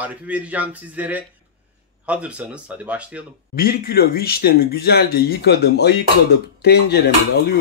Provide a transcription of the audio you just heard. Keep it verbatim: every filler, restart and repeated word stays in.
Tarifi vereceğim sizlere. Hazırsanız hadi başlayalım. bir kilo vişnemi güzelce yıkadım, ayıkladım, tencereme alıyorum.